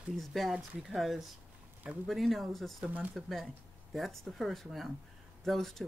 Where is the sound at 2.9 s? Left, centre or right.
Right.